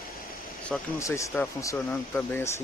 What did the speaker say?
Só que não sei se está funcionando também assim.